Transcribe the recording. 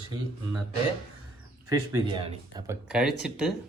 ഇന്നത്തെ ഫിഷ് ബിരിയാണി. അപ്പം കഴിച്ചിട്ട്.